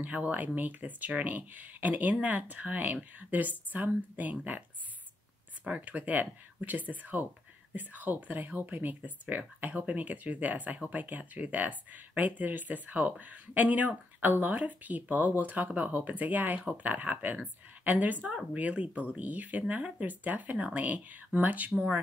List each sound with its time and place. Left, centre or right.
0.0 s speech: right